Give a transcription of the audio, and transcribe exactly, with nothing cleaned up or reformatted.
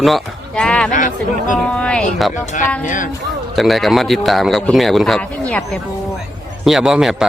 เนาะ จ้าแม่ยกสะดุ้งน้อย ครับ ฟัง จังใดก็มาติดตามกับคุณแม่คุณครับ ปลาที่เงียบแต่บู เงียบบ่แม่ปลา